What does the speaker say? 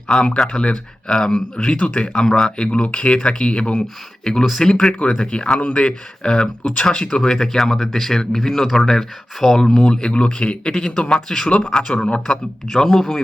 আম কাঁঠালের ঋতুতে আমরা এগুলো খেয়ে থাকি এবং এগুলো সেলিব্রেট করে থাকি, আনন্দে উচ্ছ্বাসিত হয়ে থাকি আমাদের দেশের বিভিন্ন ধরনের ফল মূল এগুলো খেয়ে। এটি কিন্তু মাতৃসুলভ আচরণ, অর্থাৎ জন্মভূমি।